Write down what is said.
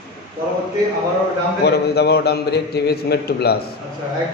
পরবর্তী আবারও ডাম। পরবর্তী আবারও drum brake, TVS metro plus. আচ্ছা।